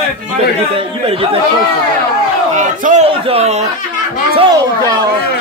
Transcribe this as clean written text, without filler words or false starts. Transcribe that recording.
You better get that closer, bro. I told y'all. Told y'all.